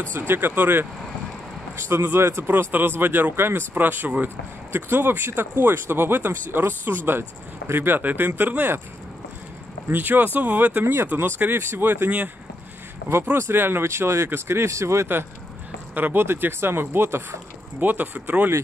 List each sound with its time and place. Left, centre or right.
0.3 s speech: right
1.8 s speech: right
9.8 s speech: right
11.1 s speech: right
13.1 s speech: right
15.9 s speech: right
17.7 s speech: right